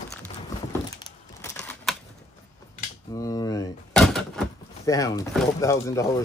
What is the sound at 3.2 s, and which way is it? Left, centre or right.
Door, centre.